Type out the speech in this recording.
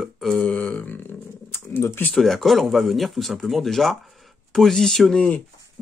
notre pistolet à colle, on va venir tout simplement déjà positionner.